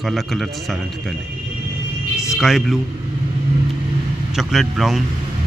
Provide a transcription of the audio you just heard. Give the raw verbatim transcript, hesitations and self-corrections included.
काला कलर सारें तो पहले, sky blue, chocolate brown.